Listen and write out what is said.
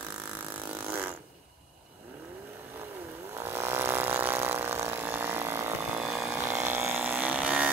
(no speech)